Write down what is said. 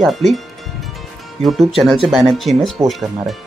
आपली यूट्यूब चॅनलच्या बॅनरची image post करणार आहे.